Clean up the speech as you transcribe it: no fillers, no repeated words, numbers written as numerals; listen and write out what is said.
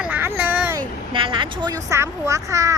ร้านเลยหน้าร้านโชว์อยู่ 3 หัวค่ะ